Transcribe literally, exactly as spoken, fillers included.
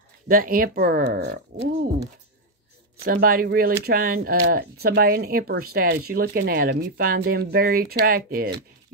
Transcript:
The Emperor. Ooh. Somebody really trying, uh, somebody in emperor status. You're looking at them. You find them very attractive.